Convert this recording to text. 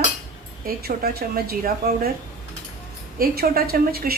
1 छोटा चम्मच जीरा पाउडर, 1 छोटा चम्मच।